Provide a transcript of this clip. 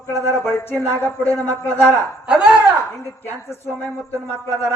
ಮಕ್ಕಳದಾರ, ಬಳ್ಚಿ ನಾಗಪ್ಪಡಿನ ಮಕ್ಕಳದಾರ, ಅದಾರ. ಹಿಂಗ ಕ್ಯಾನ್ಸರ್ ಸೋಮೆ ಮುತ್ತನ ಮಕ್ಕಳದಾರ.